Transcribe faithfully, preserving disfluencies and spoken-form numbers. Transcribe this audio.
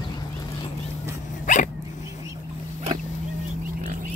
(no speech)